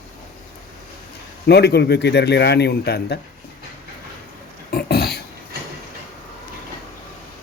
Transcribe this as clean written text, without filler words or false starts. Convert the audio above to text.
ನೋಡಿಕೊಳ್ಬೇಕು ಇದರಲ್ಲಿ ರಾಣಿ ಉಂಟಾ ಅಂತ.